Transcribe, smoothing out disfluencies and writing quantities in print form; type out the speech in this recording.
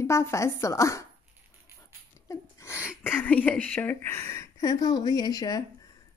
你爸烦死了，看他眼神儿，看他发红的眼神儿。